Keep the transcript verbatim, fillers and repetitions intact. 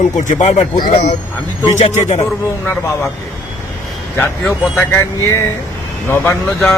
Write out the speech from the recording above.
করছে বারবার প্রতিবাদ আমি তো অনুরোধ বিচার চেয়ে জানা করবো ওনার বাবাকে, জাতীয় পতাকা নিয়ে নবান্ন যাওয়া।